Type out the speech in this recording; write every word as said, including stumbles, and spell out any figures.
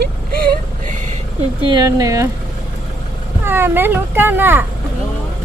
Chị chị đâu nữa. À mẹ lúc can à.